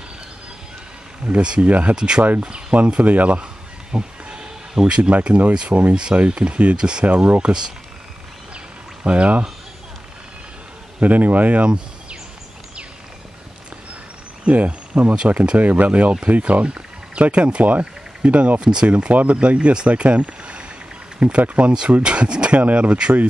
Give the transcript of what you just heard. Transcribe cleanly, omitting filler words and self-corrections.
I guess he had to trade one for the other. I wish he'd make a noise for me so you could hear just how raucous they are. But anyway, yeah, not much I can tell you about the old peacock. They can fly. You don't often see them fly, but yes, they can. In fact, one swooped down out of a tree.